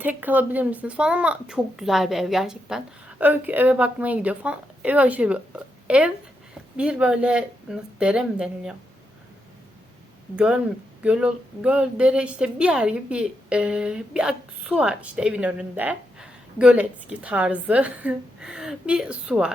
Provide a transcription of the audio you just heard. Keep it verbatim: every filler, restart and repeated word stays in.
Tek kalabilir misiniz falan ama çok güzel bir ev gerçekten. Öykü eve bakmaya gidiyor falan. Ev aşırı bir ev bir böyle nasıl dere mi deniliyor? Göl, göl, göl, dere işte bir yer gibi bir, e, bir su var işte evin önünde. Gölet tarzı bir su var.